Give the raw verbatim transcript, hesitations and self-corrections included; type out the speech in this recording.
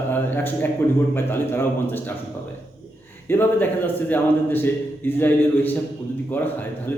একশো এক কোটি ভোট পায়, তাহলে তারাও পঞ্চাশটা আসন পাবে। এভাবে দেখা যাচ্ছে যে আমাদের দেশে ইসরায়েলের ওই হিসাব যদি করা হয় তাহলে।